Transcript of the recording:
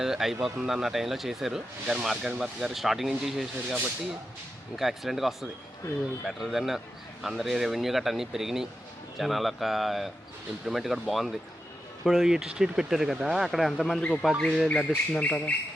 అయిపోతుంది అన్న టైంలో చేశారు. కానీ మార్గాని భరత్ గారు స్టార్టింగ్ నుంచి చేశారు కాబట్టి ఇంకా ఎక్సలెంట్గా వస్తుంది. బెటర్ then అందరి రెవెన్యూ గట్రా అన్నీ పెరిగినాయి, జనాల యొక్క ఇంప్రూవ్మెంట్ కూడా బాగుంది. ఇప్పుడు ఈట్ స్ట్రీట్ పెట్టారు కదా, అక్కడ ఎంతమందికి ఉపాధి లభిస్తుంది అంటారు?